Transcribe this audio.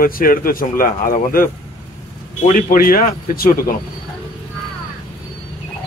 வச்சு எடுத்து வச்சோம்ல, அதை வந்து பொடி பொடியாக பிச்சு விட்டுக்கணும்.